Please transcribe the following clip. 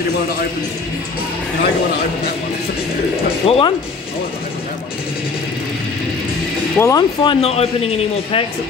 Wanted to open. I wanted to open that one. What one? I wanted to open that one. Well, I'm fine not opening any more packs.